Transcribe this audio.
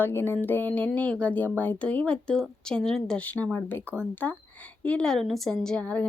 ಏನಂದರೆ, ನಿನ್ನೆ ಯುಗಾದಿ ಹಬ್ಬ ಆಯಿತು, ಇವತ್ತು ಚಂದ್ರನ ದರ್ಶನ ಮಾಡಬೇಕು ಅಂತ ಎಲ್ಲರೂ ಸಂಜೆ 6.